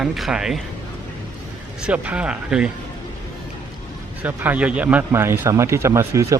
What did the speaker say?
านขาย เสื้อผ้าเลย เสื้อผ้าเยอะแยะมากมาย สามารถที่จะมาซื้อเสื้อ